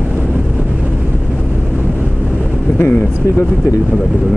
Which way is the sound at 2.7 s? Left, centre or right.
Left.